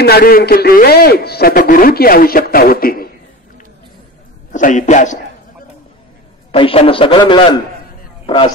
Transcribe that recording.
नाड़ियों के लिए सदगुरु की आवश्यकता होती है. असा इतिहास आहे. पैशानं सगळं मिळाल. पण.